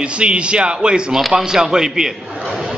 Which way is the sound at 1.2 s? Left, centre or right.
Centre.